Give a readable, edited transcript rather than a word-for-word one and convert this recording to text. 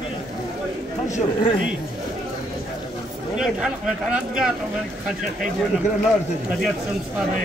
خنشر. إيه. بحال قبل على تقاطع خنشر حيد. نهار ثاني. غادي مصطفى.